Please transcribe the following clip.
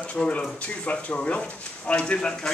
Factorial over 2 factorial. I did that.